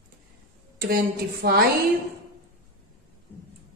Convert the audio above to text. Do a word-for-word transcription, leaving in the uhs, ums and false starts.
twenty-five.